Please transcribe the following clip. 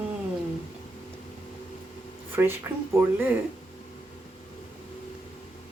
Fresh cream পড়লে।